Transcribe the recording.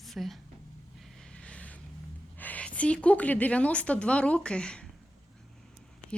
Все. Цій куклі 92 роки.